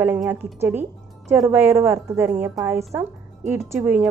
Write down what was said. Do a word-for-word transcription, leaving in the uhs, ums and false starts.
കിച്ചടി, ചെറുപയർ വറുത്ത് തരങ്ങിയ പായസം, ഇടിച്ചു പിഴിഞ്ഞ.